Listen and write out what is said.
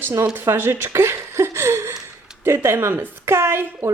Twarzyczkę. Tutaj mamy Sky.